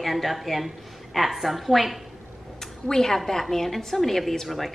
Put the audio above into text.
End up in at some point. We have Batman, and so many of these were like